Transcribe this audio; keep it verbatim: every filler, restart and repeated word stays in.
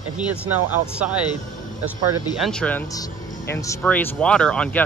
And he is now outside as part of the entrance and sprays water on guests.